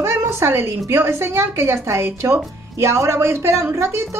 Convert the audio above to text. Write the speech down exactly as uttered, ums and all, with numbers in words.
Vemos, sale limpio, es señal que ya está hecho. Y ahora voy a esperar un ratito.